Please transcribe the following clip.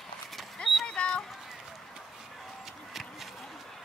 This way, Bo.